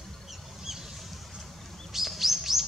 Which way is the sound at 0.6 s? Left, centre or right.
Centre.